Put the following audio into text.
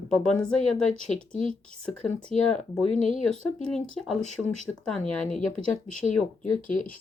Babanıza ya da çektiği sıkıntıya boyun eğiyorsa bilin ki alışılmışlıktan, yani yapacak bir şey yok. Diyor ki işte.